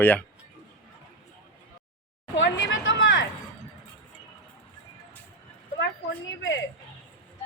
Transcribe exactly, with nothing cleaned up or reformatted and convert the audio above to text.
Ya. Phone নিবে তোমার? তোমার ফোন নিবে?